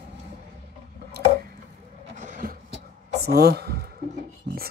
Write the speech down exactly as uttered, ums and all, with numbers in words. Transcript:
So.